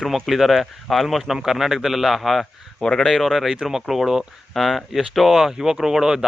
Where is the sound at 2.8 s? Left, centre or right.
Centre.